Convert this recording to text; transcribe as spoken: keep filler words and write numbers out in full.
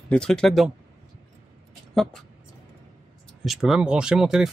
des trucs là-dedans. Hop. Et je peux même brancher mon téléphone.